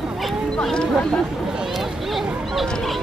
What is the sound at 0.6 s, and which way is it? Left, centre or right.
Speech, centre.